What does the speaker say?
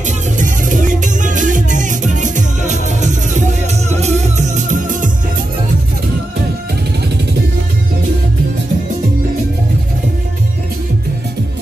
(no speech)